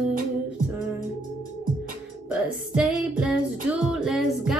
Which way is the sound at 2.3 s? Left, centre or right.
Centre.